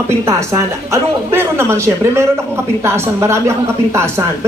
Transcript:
Kapintasan. Ano, meron naman siyempre, meron akong kapintasan, marami akong kapintasan.